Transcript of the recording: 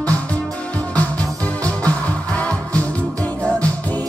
I couldn't think of